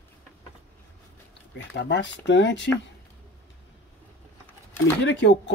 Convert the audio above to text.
Apertar bastante. À medida que eu